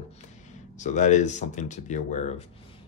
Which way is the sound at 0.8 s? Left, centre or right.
Left.